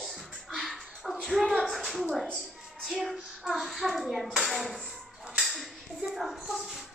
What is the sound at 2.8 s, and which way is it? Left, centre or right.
A child's voice, centre.